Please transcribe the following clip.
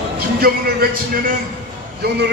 김경훈을 외치면은 연호를.